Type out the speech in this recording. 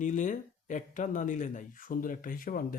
নিলে একটা, না নিলে নাই। সুন্দর একটা হিসেব আমি।